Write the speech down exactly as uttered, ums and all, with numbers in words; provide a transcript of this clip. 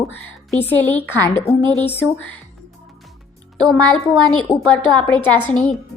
પીસેલી ખાંડ ઉમેરીશું. તો માલપુઆની ઉપર તો આપણે ચાસણી.